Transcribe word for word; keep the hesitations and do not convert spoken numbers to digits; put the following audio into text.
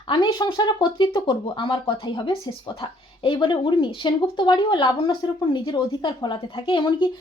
আমি এই সংসারে কর্তৃত্ব করব, আমার কথাই হবে শেষ কথা। এই বলে উর্মি সেনগুপ্ত বাড়ি ও লাবণ্যসের উপর নিজের অধিকার ফলাতে থাকে, এমনকি।